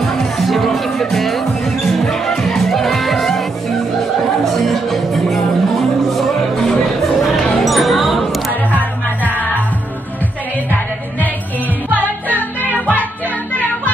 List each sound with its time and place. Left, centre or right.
0.0 s music: centre
4.5 s music: centre
7.6 s music: centre
8.7 s music: right